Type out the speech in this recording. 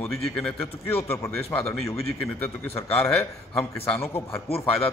मोदी जी के नेतृत्व की, उत्तर प्रदेश में आदरणीय योगी जी के नेतृत्व की सरकार है। हम किसानों को भरपूर फायदा।